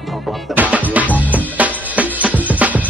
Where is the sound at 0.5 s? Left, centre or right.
Right.